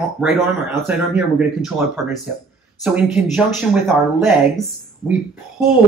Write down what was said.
right arm, our outside arm here, we're going to control our partner's hip. So in conjunction with our legs, we pull.